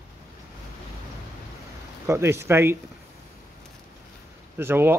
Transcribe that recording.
Got this vape. There's a lot